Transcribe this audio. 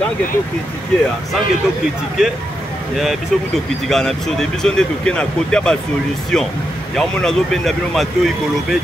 Sans que tocritiquer, biso kutu tokritikaka na biso te. Biso nde toke na côté ya basolution. Yango mona azobenda bino matoi koloba.